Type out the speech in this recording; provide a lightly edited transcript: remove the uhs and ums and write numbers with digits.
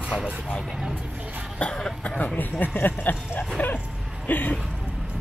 ຂ້ອຍວ່າຊິເອົາ.